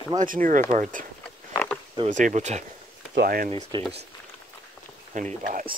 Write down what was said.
Imagine you were a bird that was able to fly in these caves and eat bats.